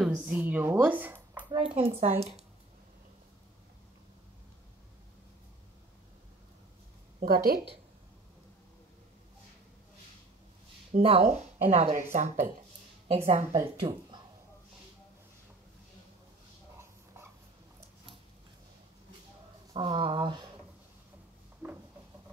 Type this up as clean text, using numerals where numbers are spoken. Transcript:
Zeros right hand side. Got it? Now another example, example 2.